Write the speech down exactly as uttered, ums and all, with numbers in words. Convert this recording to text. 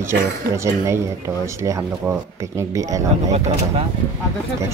Teacher present नहीं है, तो इसलिए हम लोग को पिकनिक भी अलाउ नहीं कर रहे हैं। देख।